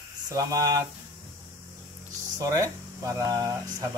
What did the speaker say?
Selamat sore para sahabat.